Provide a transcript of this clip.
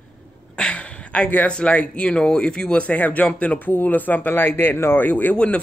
I guess, like, you know, if you was to have jumped in a pool or something like that, no, it wouldn't have.